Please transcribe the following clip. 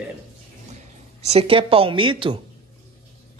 Você quer palmito?